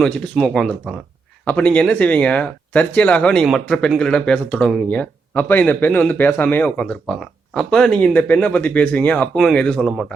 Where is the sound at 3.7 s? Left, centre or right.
Centre.